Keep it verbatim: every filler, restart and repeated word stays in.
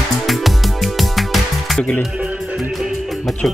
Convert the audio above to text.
के लिए बच्चों।